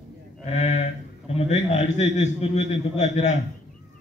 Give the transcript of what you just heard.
Kamotebia ng'a aria seito ase torwete ntobwati rami.